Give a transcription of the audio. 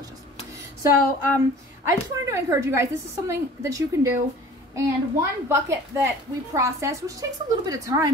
So I just wanted to encourage you guys. This is something that you can do. And one bucket that we process, which takes a little bit of time.